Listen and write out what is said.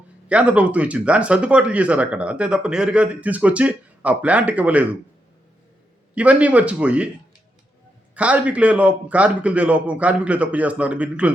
కేంద్ర ప్రభుత్వం ఇచ్చింది. దాన్ని సర్దుబాట్లు చేశారు అక్కడ, అంతే తప్ప నేరుగా తీసుకొచ్చి ఆ ప్లాంట్కి ఇవ్వలేదు. ఇవన్నీ మర్చిపోయి కార్మికులదే లోపం, కార్మికులే తప్పు చేస్తున్నారు, మీరు ఇంట్లో.